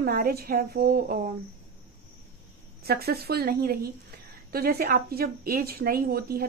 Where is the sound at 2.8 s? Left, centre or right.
Right.